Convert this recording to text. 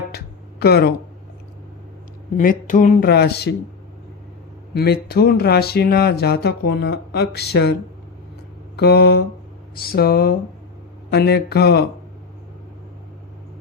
કરો. મિથુન રાશિ. મિથુન રાશિના જાતકોના અક્ષર ક, સ અને ઘ.